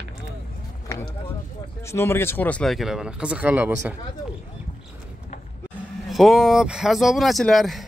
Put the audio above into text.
Shu nomerga chiqaverasizlar akalar mana, qiziqqanlar bo'lsa. Xo'p, aziz obunachilar.